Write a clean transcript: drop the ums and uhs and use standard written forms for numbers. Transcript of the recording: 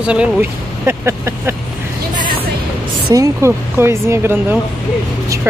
Aleluia. 5 coisinha grandão.